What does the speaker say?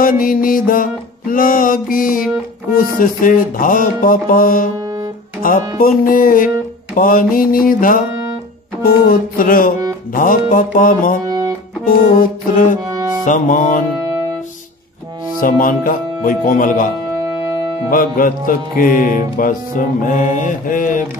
नी नी दा लागी उससे धा पापा, अपने पानी निधा पुत्र धा पापा मा पुत्र समान, समान का वही कोमल का। भगत के बस में है।